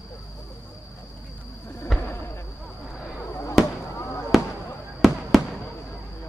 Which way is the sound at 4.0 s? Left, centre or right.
Left.